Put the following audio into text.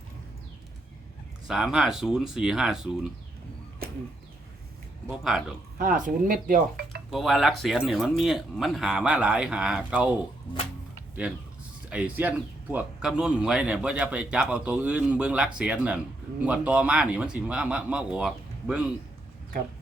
350 450บ่พลาดดอก 50เม็ดเดียว เพราะว่าหลักแสนเนี่ยมันมีมันหามาหลายหาเก้า เนี่ยไอ้เซียนพวกคำนวณหวยเนี่ยบ่จะไปจับเอาตัวอื่นเบิ่งหลักแสนนั่นงวดต่อมานี่มันสิมาออกเบิ่ง ครับ